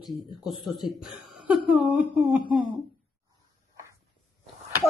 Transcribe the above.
Costosi.